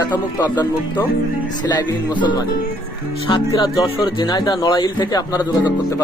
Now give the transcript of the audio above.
ব্যথামুক্ত, অজ্ঞানমুক্ত, সেলাইবিহীন মুসলমানি। সাতক্ষীরা, যশোর, ঝিনাইদহ, নড়াইল থেকে আপনারা যোগাযোগ করতে পারেন।